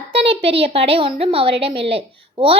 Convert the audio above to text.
அத்தனை பெரிய படை ஒன்றும் அவரிடம் இல்லை.